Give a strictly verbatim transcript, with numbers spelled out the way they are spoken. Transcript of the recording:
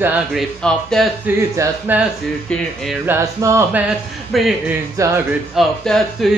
The grip of death, that's mercy in last moment. Be in the grip of death.